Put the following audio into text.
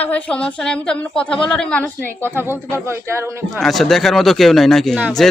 ভাই সমস্যা নেই, আমি তো এমন কথা বলারই মানুষ নেই, কথা বলতে পারবো এটা আর অনেক ভালো। আচ্ছা, দেখার মতো কেউ নাই নাকি? যে